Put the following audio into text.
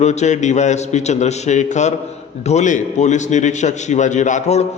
ब्युरोचे DYSP Chandrashekhar Dhole, police निरीक्षक शिवाजी राठोड.